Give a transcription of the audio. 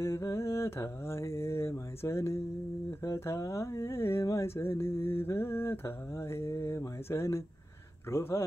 ፈታሔ ማኅፀን፣ ፈታሔ ማኅፀን፣ ፈታሔ ማኅፀን።